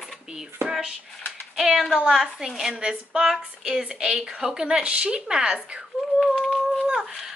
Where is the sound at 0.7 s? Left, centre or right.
Centre.